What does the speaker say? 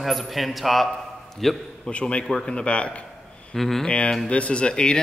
Has a pin top. Yep. Which will make work in the back. Mm-hmm. And this is an 8